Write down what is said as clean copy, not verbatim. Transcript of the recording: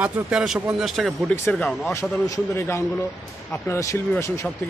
মাত্র 1350 টাকা বুটিক্সের গাউন। অসাধারণ সুন্দর এই গাউনগুলো আপনারা শিল্পী ফ্যাশন শপ থেকে।